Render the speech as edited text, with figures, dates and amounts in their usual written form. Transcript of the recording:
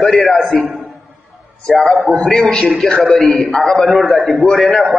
خبرې راسي چې هغه کفري او شرکي خبرې، هغه به نور داسې ګورې نه.